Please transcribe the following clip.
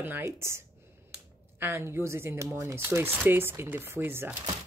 Night and use it in the morning, so it stays in the freezer.